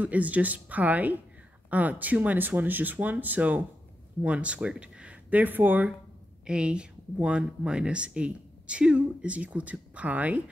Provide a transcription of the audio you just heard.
Is just pi. 2 minus 1 is just 1, so 1 squared. Therefore, a1 minus a2 is equal to pi.